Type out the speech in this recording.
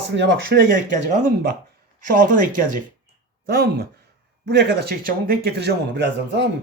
Ya bak şuraya denk gelecek, anladın mı bak? Şu alta denk gelecek. Tamam mı? Buraya kadar çekeceğim onu, denk getireceğim onu birazdan, tamam mı?